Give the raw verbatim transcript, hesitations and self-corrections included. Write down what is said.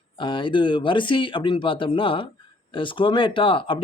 இது வரிசை அப்படின்னு பார்த்தோம்னா ஸ்கொமேட்டா அப்படி.